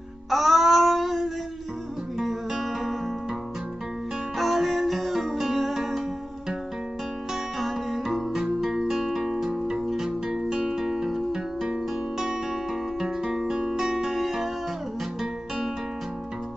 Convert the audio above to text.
Alleluia, Alleluia, Alleluia.